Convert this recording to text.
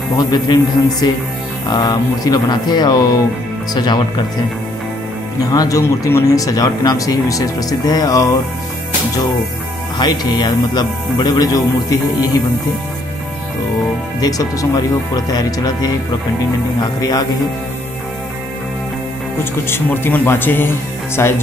बहुत बेहतरीन ढंग से मूर्ति ला बनाथे और सजावट करथे। यहाँ जो मूर्ति मन है सजावट के नाम से ही विशेष प्रसिद्ध है और जो हाइट है या मतलब बड़े-बड़े जो मूर्ति है यही बनथे। तो देख सकते हो संगवारी हो, पूरा तैयारी चलत हे, पूरा पेंटिंग वेंटिंग आखिरी आ गए हे। कुछ कुछ मूर्ति मन बाँचे हे शायद।